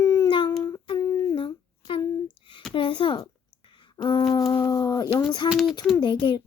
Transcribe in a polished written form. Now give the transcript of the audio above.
안녕, 안녕, 안. 그래서 영상이 총 4개일.